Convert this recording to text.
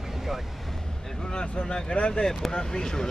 Es una zona grande de pura finca.